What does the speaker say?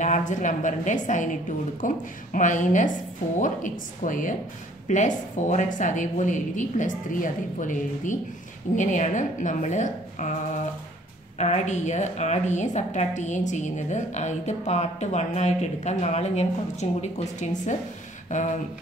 Larger നമ്പറിന്റെ sign ഇട്ട് കൊടുക്കും. Minus 4x square plus 4x അതേപോലെ എഴുതി, പ്ലസ് 3 അതേപോലെ എഴുതി. ഇങ്ങനെയാണ് നമ്മൾ ആഡ് ചെയ്യുകയും സബ്ട്രാക്ട് ചെയ്യുകയും ചെയ്യുന്നത്. ഇത് പാർട്ട് 1 ആയിട്ട് എടുക്കാം. നാളെ ഞാൻ കുറച്ചും കൂടി ക്വസ്റ്റ്യൻസ്.